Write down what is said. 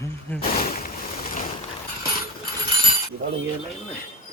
घालून घ्यायला लागेल ना.